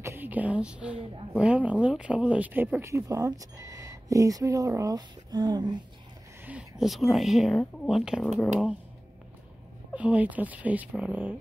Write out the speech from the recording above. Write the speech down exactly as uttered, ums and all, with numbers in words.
Okay, guys, we're having a little trouble with those paper coupons. The three dollar off. Um, this one right here, one CoverGirl. Oh, wait, that's face product.